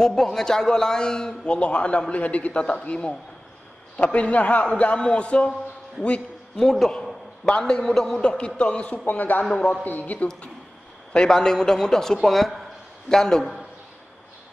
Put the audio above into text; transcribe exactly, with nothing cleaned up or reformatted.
Ubah dengan cara lain, wallahu alam, boleh jadi kita tak terima. Tapi dengan hak agama so, we mudah. Banding mudah-mudah kita dengan supaya dengan gandum roti gitu. Saya banding mudah-mudah supaya dengan gandum.